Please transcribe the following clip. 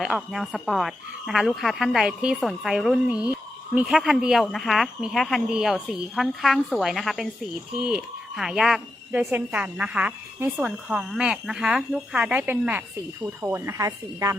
ออกแนวสปอร์ตนะคะ ลูกค้าท่านใดที่สนใจรุ่นนี้ มีแค่คันเดียวนะคะ มีแค่คันเดียว สีค่อนข้างสวยนะคะ เป็นสีที่หายากด้วยเช่นกันนะคะ ในส่วนของแม็กนะคะ ลูกค้าได้เป็นแม็กสี two-tone นะคะ สีดำ